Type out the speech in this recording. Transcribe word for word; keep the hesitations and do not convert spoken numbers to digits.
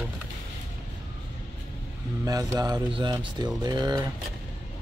Mazda AutoZam still there.